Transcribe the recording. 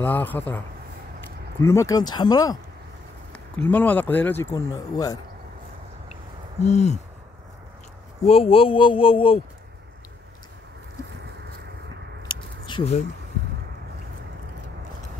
على خاطرها. كل ما كانت حمراء كل ما المذاق ديالها تيكون واعر. واو واو واو واو واو. شوف هادي.